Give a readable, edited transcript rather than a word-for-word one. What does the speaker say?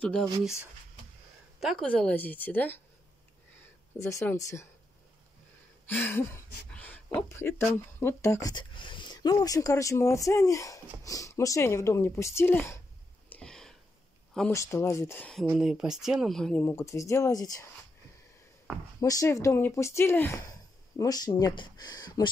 Туда вниз. Так вы залазите, да? Засранцы. Оп, и там. Вот так вот. Ну, в общем, короче, молодцы они. Мышей они в дом не пустили. А мыши-то лазят вон и по стенам. Они могут везде лазить. Мышей в дом не пустили. Мыши нет.